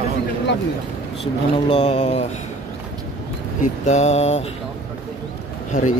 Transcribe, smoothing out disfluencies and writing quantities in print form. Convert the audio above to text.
Subhanallah, kita hari